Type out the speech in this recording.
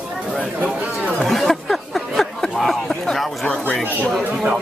Wow, that was worth waiting for.